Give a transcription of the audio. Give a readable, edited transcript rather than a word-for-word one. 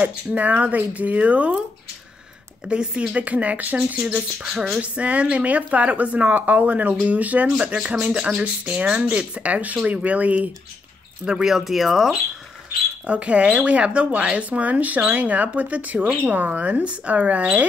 Now they do. They see the connection to this person. They may have thought it was all an illusion, but they're coming to understand it's actually really the real deal. Okay, we have the Wise One showing up with the Two of Wands. All right.